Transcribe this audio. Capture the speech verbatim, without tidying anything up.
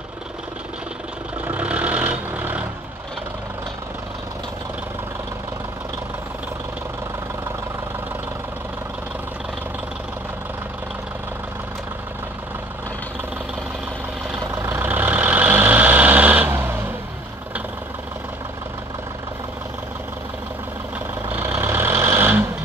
(no speech)